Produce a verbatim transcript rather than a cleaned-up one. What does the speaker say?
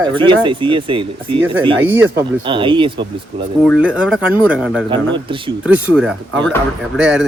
C S I C S ഐയിൽ. C S I S public. I S public school, അതെ. സ്കൂളിൽ. അതവിടെ കണ്ണൂരെങ്ങാണ്ടായിരുന്നു? കണ്ണൂർ, തൃശ്ശൂർ. തൃശ്ശൂരാ. അവിടെ അവിടെ എവിടെയായിരുന്നു?